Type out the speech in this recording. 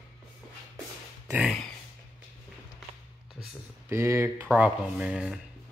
Dang. This is a big problem, man.